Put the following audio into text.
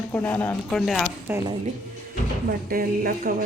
ಮಾಡ್ಕೊಳ್ಳೋಣ ಅಂದ್ಕೊಂಡೆ, ಆಗ್ತಾಯಿಲ್ಲ. ಇಲ್ಲಿ ಬಟ್ಟೆ ಎಲ್ಲ ಕವರ್.